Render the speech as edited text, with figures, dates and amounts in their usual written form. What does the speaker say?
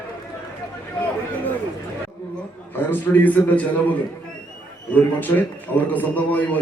Higher സ്റ്റഡീസിന്റെ ചെലവുകൾ അതൊരു പക്ഷേ അവർക്ക് സ്വന്തമായി.